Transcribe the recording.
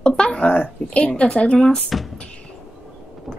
Opa! Ah, que que tem? Eita, tá de umas.